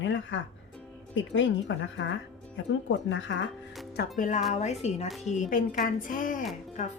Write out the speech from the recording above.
นี่แหละค่ะ ปิดไว้อย่างนี้ก่อนนะคะ อย่าเพิ่งกดนะคะ จับเวลาไว้ 4 นาที เป็นการแช่กาแฟ